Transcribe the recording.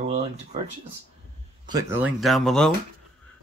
Willing to purchase, click the link down below.